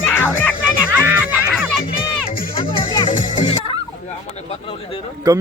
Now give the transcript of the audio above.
कमी.